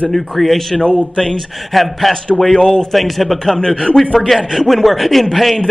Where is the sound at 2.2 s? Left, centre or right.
Left.